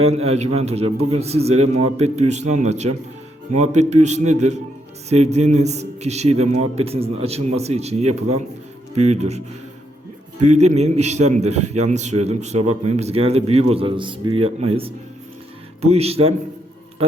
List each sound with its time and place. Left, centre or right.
0.0 s a man's voice: right
10.4 s a man's voice: right